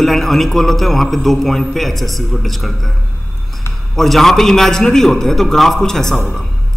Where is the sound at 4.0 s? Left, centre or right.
Centre.